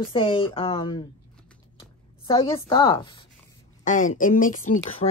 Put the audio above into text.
Say, sell your stuff. And it makes me cringe.